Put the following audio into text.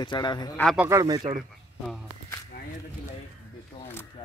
ચડાવે. આ પકડ, મેં ચડું. હા.